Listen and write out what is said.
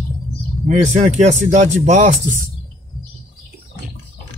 Conhecendo aqui a cidade de Bastos.